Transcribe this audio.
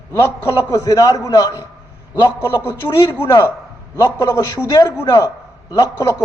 লক্ষ লক্ষ জেনার গুনাহ, লক্ষ লক্ষ চুরির গুনাহ, লক্ষ লক্ষ সুদের গুনাহ, লক্ষ লক্ষ।